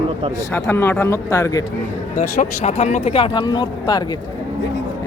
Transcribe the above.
57 58 target. দর্শক, 57 থেকে 58 target.